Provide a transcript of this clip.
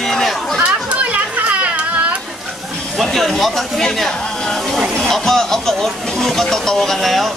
เนี่ย อ๋อพูดแล้วค่ะ วันเกิดของออฟทั้งทีเนี่ย ออฟกับโอ๊ตลูกๆก็โตๆกันแล้ว